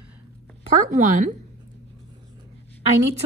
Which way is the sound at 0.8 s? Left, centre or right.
Right.